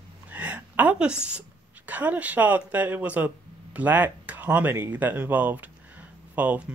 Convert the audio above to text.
I was kind of shocked that it was a black comedy that involved